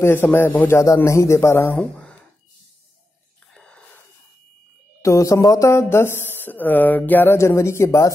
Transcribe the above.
पे समय बहुत ज़्यादा नहीं दे पा रहा हूँ। तो संभवतः 10-11 जनवरी के बाद।